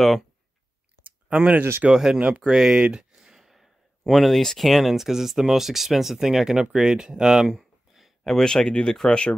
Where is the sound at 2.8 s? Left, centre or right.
Right.